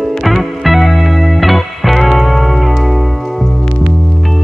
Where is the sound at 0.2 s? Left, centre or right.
Centre.